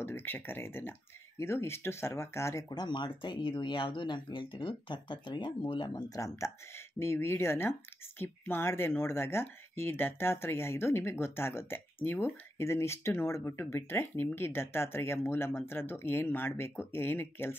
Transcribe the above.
ವೀಕ್ಷಕರೇ. ಇದು ಇಷ್ಟು ಸರ್ವ ಕಾರ್ಯ ಕೂಡ ಮಾಡುತ್ತೆ. ಇದು ಯಾವುದು ನಾನು ಹೇಳ್ತಿರೋದು ದತ್ತಾತ್ರೇಯ ಮೂಲ ಮಂತ್ರ ಅಂತ. ನೀವು ವಿಡಿಯೋನ ಸ್ಕಿಪ್ ಮಾಡದೆ ನೋಡಿದಾಗ ಈ ದತ್ತಾತ್ರೇಯ ಇದು ನಿಮಗೆ ಗೊತ್ತಾಗುತ್ತೆ. ನೀವು ಇದನ್ನಿಷ್ಟು ನೋಡಿಬಿಟ್ಟು ಬಿಟ್ಟರೆ ನಿಮಗೆ ದತ್ತಾತ್ರೇಯ ಮೂಲ ಮಂತ್ರದ್ದು ಏನು ಮಾಡಬೇಕು, ಏನು ಕೆಲಸ.